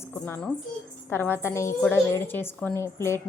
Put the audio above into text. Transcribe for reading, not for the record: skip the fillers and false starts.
చేసుకున్నాను. తర్వాత నెయ్యి కూడా వేడి చేసుకొని ప్లేట్.